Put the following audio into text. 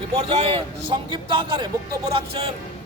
এ পর্যায়ে সংক্ষিপ্ত আকারে বক্তব্য রাখছেন।